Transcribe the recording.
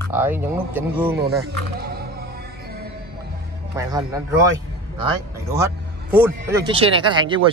Đấy, những nút chỉnh gương rồi nè, màn hình Android, đấy, đầy đủ hết, full. Nói chung chiếc xe này khách hàng chỉ vừa.